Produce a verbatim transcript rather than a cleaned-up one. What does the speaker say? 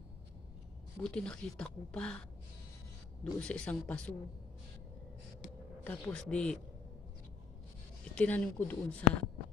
Buti nakita ko pa doon sa isang paso. Tapos di, itinanim ko doon sa.